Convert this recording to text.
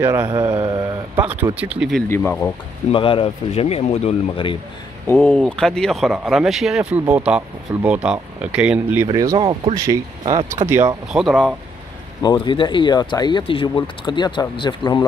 راه partout، toutes les villes du Maroc، المغاربة في جميع مدن المغرب. وقضية أخرى، راه ماشي غير في البوطه، في البوطه كاين livraison كل شيء، التقديه، الخضرة، مواد غذائية، تعيط يجيبوا لك التقديه، تصيفط لهم.